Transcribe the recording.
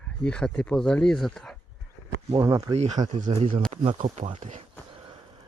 Їхати по залізо, то можна приїхати залізо накопати.